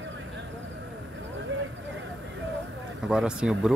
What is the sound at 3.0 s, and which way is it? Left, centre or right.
Speech, centre.